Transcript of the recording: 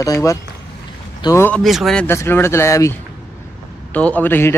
एक बार। तो अभी इसको मैंने 10 किलोमीटर चलाया अभी, तो अभी तो हीट।